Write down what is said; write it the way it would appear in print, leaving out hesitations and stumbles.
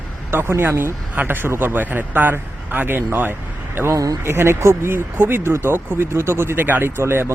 তখনই আমি হাঁটা শুরু করব এখানে, তার আগে নয়। এবং এখানে খুবই খুবই দ্রুত গতিতে গাড়ি চলে এবং।